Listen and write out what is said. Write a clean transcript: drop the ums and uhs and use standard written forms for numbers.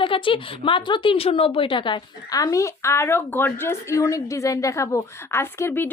দেখাচ্ছি মাত্র 390 টাকায়। আমি আরও gorgeous unique design দেখাবো আজকের ভিডিও।